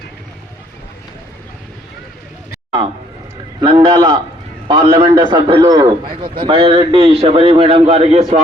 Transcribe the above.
Nandyal parliament సభ్యులు Byreddy Sabari madam గారికి.